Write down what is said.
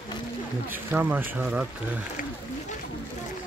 Deci cam așa arată.